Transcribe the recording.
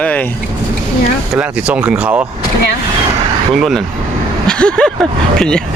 เอ้ย กำลังสิส่งขึ้นเขา เป็นหยัง เพิ่งรุ่นนั่น เป็นหยัง